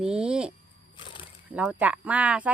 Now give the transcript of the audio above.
นี้ เราจะมาใส่